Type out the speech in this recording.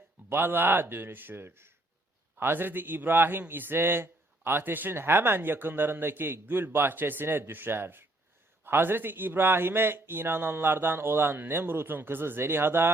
Balığa dönüşür. Hazreti İbrahim ise ateşin hemen yakınlarındaki gül bahçesine düşer. Hazreti İbrahim'e inananlardan olan Nemrut'un kızı Zeliha da